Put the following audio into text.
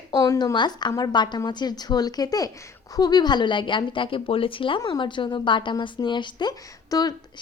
অন্য মাছ, আমার বাটা মাছের ঝোল খেতে খুবই ভালো লাগে। আমি তাকে বলেছিলাম আমার জন্য বাটা মাছ নিয়ে আসতে, তো।